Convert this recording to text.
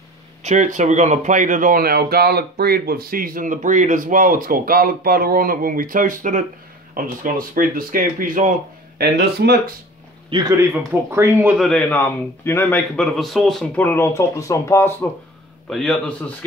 Church, so we're going to plate it on our garlic bread. We've seasoned the bread as well. It's got garlic butter on it when we toasted it. I'm just going to spread the scampies on. And this mix, you could even put cream with it and, you know, make a bit of a sauce and put it on top of some pasta. But yeah, this is